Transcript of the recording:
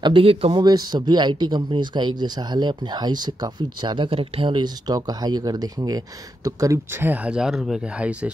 अब देखिए कमोबेश सभी IT companies का एक जैसा हाल है, अपने हाई से काफ़ी ज़्यादा करेक्ट है और इस स्टॉक का हाई अगर देखेंगे तो करीब 6000 रुपये के हाई से।